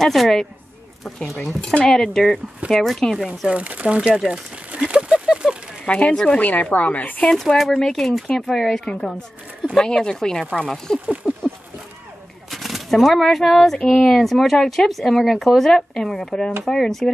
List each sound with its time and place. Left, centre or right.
0.0 s speech: centre
1.6 s speech: centre
3.5 s speech: right
4.1 s speech: centre
4.7 s a sound: centre
5.9 s speech: centre
6.1 s speech: centre
6.4 s speech: left
7.2 s speech: centre
11.1 s a sound: centre
12.4 s speech: centre